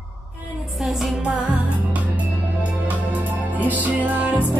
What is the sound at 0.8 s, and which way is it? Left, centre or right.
Music, centre.